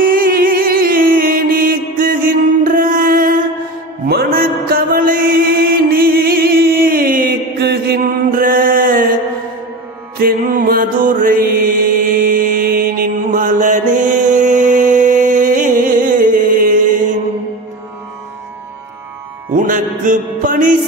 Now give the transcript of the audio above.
நீக்குகின்ற மனக்கவலை நீக்குகின்ற தென்மதுரை நின்மலனே, உனக்கு பணி.